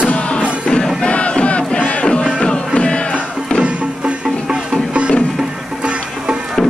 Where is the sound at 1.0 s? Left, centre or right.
Left.